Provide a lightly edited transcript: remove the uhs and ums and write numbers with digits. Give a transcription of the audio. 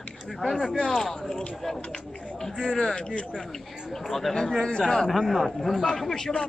كان فيها ندير ثمن. مهمة.